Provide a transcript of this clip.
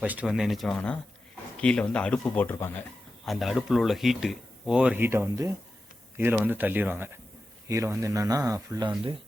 First வந்து என்ன செய்வாங்கன்னா, கீழே வந்து அடுப்பு போட்டிருப்பாங்க. அந்த அடுப்பில் உள்ள ஹீட்டு, ஓவர் ஹீட்டை வந்து இதில் வந்து தள்ளிடுவாங்க. இதில் வந்து என்னென்னா ஃபுல்லாக வந்து.